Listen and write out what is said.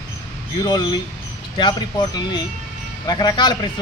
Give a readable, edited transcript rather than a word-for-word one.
బ్యూరోల్ని, staff రిపోర్టర్లని రకరకాల ప్రశ్నలు.